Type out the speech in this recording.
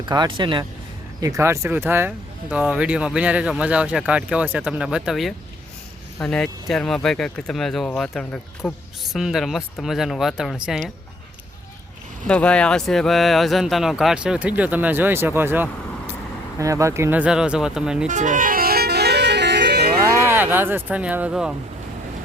ઘાટ છે ને, એ ઘાટ શરૂ થાય તો વિડીયોમાં બન્યા રહેજો, મજા આવશે. ઘાટ કેવો છે તમને બતાવીએ. અને અત્યારમાં ભાઈ કંઈક તમે જુઓ વાતાવરણ, કંઈક ખૂબ સુંદર મસ્ત મજાનું વાતાવરણ છે અહીંયા. તો ભાઈ આ છે ભાઈ અજંતાનો ઘાટ શરૂ થઈ ગયો, તમે જોઈ શકો છો. અને બાકી નજારો જુઓ તમે નીચે. વાહ, રાજસ્થાની આવે તો.